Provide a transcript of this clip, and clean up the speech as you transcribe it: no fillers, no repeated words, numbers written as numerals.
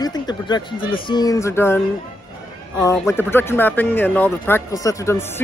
Do think the projections and the scenes are done, like the projection mapping and all the practical sets are done.